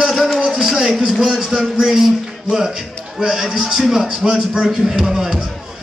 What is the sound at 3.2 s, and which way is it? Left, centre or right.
Speech, centre.